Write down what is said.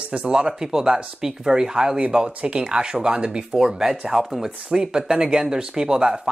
There's a lot of people that speak very highly about taking ashwagandha before bed to help them with sleep, but then again, there's people that